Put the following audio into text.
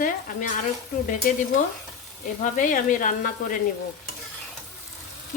আমি আরও একটু ঢেকে দিব। এভাবেই আমি রান্না করে নিব।